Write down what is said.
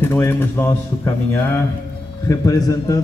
Continuemos nosso caminhar representando.